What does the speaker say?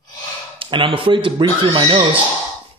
And I'm afraid to breathe through my nose.